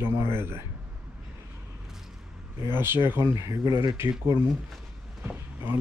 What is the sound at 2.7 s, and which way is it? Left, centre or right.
Speech, right.